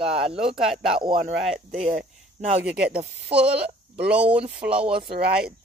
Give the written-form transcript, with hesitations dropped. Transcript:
God, look at that one right there. Now you get the full blown flowers right